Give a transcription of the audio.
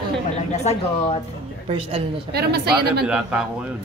Walang nasagot. First ano na siya. Pero masaya Bagay, naman. binata ko ngayon.